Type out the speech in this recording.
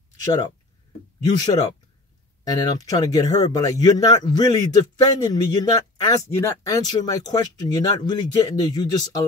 Shut up. You shut up. And then I'm trying to get her, but like, you're not really defending me. You're not answering my question. You're not really getting there. You just